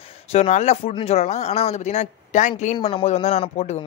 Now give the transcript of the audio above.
So நல்ல ஃபுட்னு சொல்லலாம். ஆனால் வந்து பார்த்திங்கன்னா டேங்க் க்ளீன் பண்ணும்போது வந்து நான் போட்டுக்கோங்க.